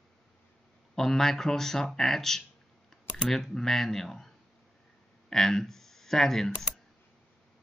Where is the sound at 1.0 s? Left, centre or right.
Centre.